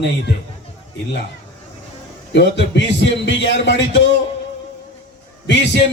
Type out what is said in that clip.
ಇದೆ ಇಲ್ಲ. ಇವತ್ತು BCMB ಯಾರು ಮಾಡಿದ್ದು? BCM.